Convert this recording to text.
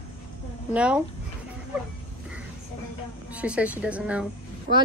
No? She says she doesn't know.